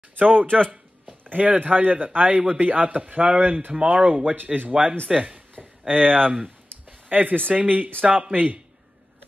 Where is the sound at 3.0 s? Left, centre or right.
Right.